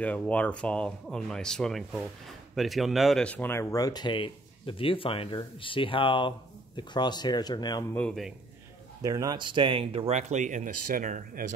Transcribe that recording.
The waterfall on my swimming pool. But if you'll notice, when I rotate the viewfinder, you see how the crosshairs are now moving. They're not staying directly in the center as